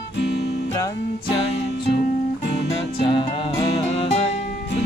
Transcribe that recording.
প্রাণ চায় চক্ষু না চায়।